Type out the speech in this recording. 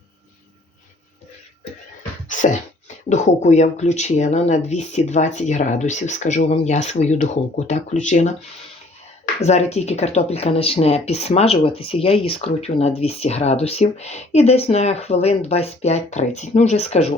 Все. Духовку я включила на 220 градусів, скажу вам, я свою духовку так включила. Зараз тільки картопелька почне підсмажуватися, я її скрутю на 200 градусів і десь на хвилин 25-30. Ну, вже скажу.